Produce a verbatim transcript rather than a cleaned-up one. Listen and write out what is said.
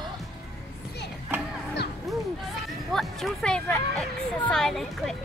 What's your favourite exercise equipment?